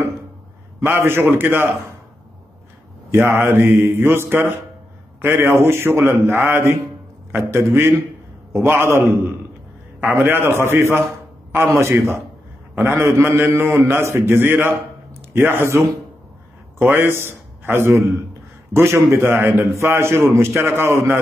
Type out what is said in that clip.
ما في شغل كده يعني يذكر غير هو الشغل العادي، التدوين وبعض العمليات الخفيفة النشيطة. ونحن بنتمنى انه الناس في الجزيرة يحزوا كويس، حزوا القشم بتاع الفاشر والمشتركة والناس.